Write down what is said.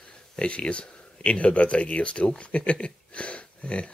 There she is, in her birthday gear still. Yeah.